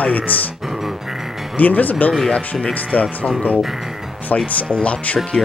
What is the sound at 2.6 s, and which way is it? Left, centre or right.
Speech, left.